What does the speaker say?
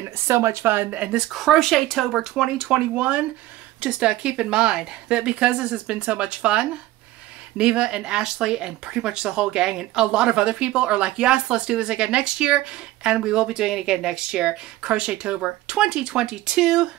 So much fun. And this Crochetober 2021, just keep in mind that because this has been so much fun, Neva and Ashley and pretty much the whole gang and a lot of other people are like, yes, let's do this again next year. And we will be doing it again next year. Crochetober 2022.